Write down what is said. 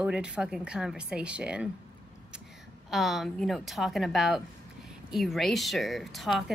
Loaded fucking conversation. You know, talking about erasure, talking